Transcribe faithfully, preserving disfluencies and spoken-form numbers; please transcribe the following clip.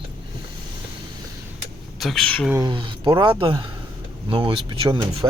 Так що порада новоіспеченим.